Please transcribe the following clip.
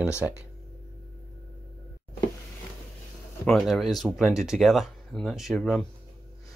In a sec. Right, there it is, all blended together, and that's your